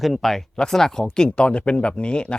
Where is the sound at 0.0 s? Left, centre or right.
Centre.